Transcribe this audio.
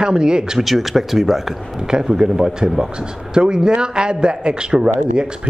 How many eggs would you expect to be broken? Okay, if we're going to buy 10 boxes. So we now add that extra row, the XP.